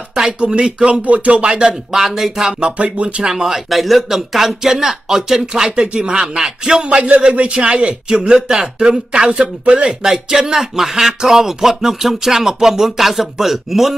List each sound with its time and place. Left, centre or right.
0.4 s a man's voice: right
1.0 s speech: right
1.5 s a man's voice: right
2.0 s speech: centre
2.8 s speech: right
3.3 s speech: centre
3.7 s a man's voice: centre
9.3 s a man's voice: right
9.8 s speech: centre